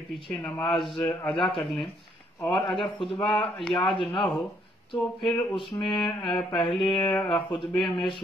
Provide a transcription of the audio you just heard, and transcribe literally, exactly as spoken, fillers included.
पीछे नमाज अदा कर लें। और अगर खुतबा याद ना हो तो फिर उसमें पहले खुतबे में।